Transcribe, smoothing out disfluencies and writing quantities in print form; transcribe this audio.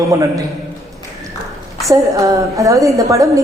ரொம்ப நன்றி. சார், அதாவது இந்த படம்.